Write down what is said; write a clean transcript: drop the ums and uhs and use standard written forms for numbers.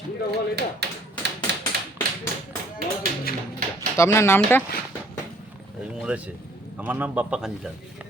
তো আপনার নামটা? এই মরেছে। আমার নাম বাপ্পা কাঞ্জিলাল।